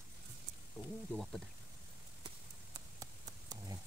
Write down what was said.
អូយកមកពិត។